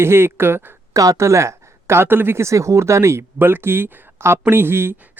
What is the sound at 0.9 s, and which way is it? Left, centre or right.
Speech, right.